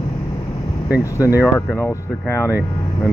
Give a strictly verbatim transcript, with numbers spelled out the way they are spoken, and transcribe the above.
Kingston, New York, and Ulster County. And